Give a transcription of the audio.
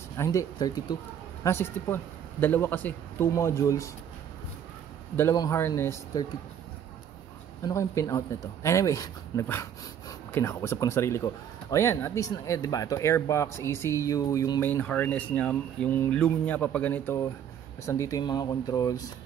Ah, hindi, 32. Ah, 64. Dalawa kasi. 2 modules. Dalawang harness, 30. Ano kayong pin out nito? Anyway, kinakausap ko na sarili ko. O yan, at least, eh, di ba, ito airbox, ECU, yung main harness niya, yung loom niya papaganito. Tapos nandito yung mga controls.